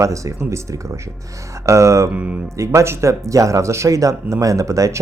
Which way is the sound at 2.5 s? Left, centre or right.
Right.